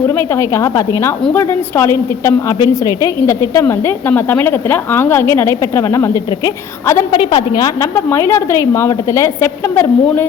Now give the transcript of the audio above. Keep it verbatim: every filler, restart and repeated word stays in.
உரிமை தொகைக்காக பார்த்தீங்கன்னா உங்களுடன் ஸ்டாலின் திட்டம் அப்படின்னு சொல்லிட்டு இந்த திட்டம் வந்து நம்ம தமிழகத்தில் ஆங்காங்கே நடைபெற்ற வண்ணம் வந்துட்டு இருக்கு. அதன்படி பார்த்தீங்கன்னா நம்ம மயிலாடுதுறை மாவட்டத்தில் செப்டம்பர் மூணு.